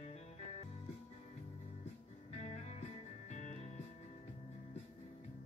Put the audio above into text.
(no speech)